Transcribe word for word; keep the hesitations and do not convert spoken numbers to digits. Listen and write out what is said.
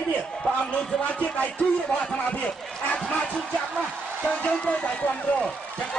នេះព្រះអង្គនួនសុវណ្ណជាដៃគូរបស់អាត្មាភាពអាត្មាឈឺចាប់ណាស់ចឹងយើងត្រូវតែគ្រប់គ្រងចឹង។